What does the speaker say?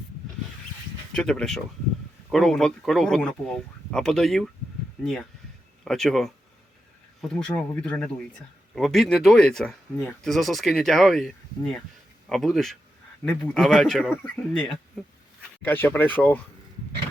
Чого ти прийшов? Корову Корову напував. А подоїв? Ні. А чого? Тому що в обід уже не дується. В обід не доїться? Ні. Ти за соски не тягав її? Ні. А будеш? Не буду. А вечором? Ні. Кача прийшов.